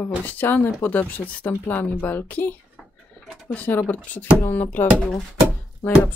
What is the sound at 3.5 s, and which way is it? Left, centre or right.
Speech, left.